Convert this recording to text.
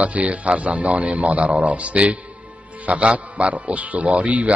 فرزندان مادر آراسته فقط بر استواری و.